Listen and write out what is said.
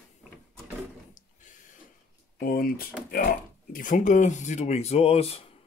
Und ja, die Funke sieht übrigens so aus.